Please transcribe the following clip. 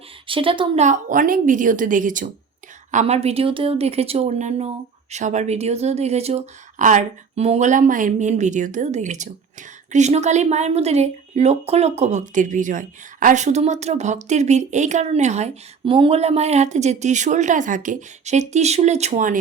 সেটা তোমরা অনেক ভিডিওতে দেখেছো, আমার ভিডিওতেও দেখেছো, অন্যান্য সবার ভিডিওতেও দেখেছো, আর মঙ্গলা মায়ের মেন ভিডিওতেও দেখেছো। কৃষ্ণকালী মায়ের মন্দিরে লক্ষ লক্ষ ভক্তের ভিড় হয়। আর শুধুমাত্র ভক্তের ভিড় এই কারণে হয়, মঙ্গলা মায়ের হাতে যে ত্রিশূলটা থাকে সেই ত্রিশূলে ছোঁয়া।